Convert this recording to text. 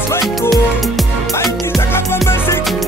Vaiko vaiti zvakafamba sei?